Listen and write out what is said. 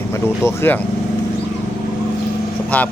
มาดูตัวเครื่อง สภาพ